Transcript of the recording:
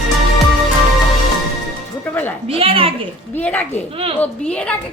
ছোটবেলায়? বিয়ের আগে। বিয়ের আগে? ও, বিয়ের আগে।